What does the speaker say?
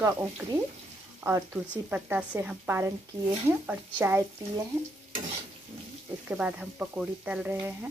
का ओकरी और तुलसी पत्ता से हम पारण किए हैं और चाय पिए हैं। इसके बाद हम पकौड़ी तल रहे हैं।